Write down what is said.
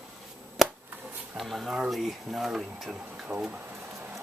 I'm a gnarly Gnarlington Cove.